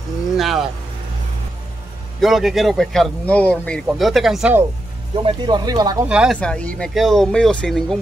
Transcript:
Nada. Yo lo que quiero es pescar, no dormir. Cuando yo esté cansado, yo me tiro arriba la cosa esa y me quedo dormido sin ningún